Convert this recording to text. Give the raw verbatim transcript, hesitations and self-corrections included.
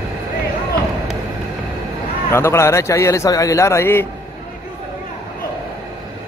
Jugando con la derecha ahí Elizabeth Aguilar ahí.